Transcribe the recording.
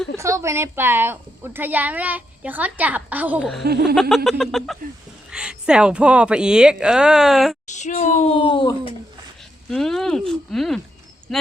เข้าไปในป่าอุทยานไม่ได้ เดี๋ยวเขาจับเอา แซวพ่อไปอีก เออชู อืม